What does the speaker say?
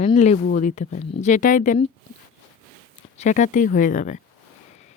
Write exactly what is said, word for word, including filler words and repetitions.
লেবুও দিতে পারেন, যেটাই দেন সেটাতেই হয়ে যাবে।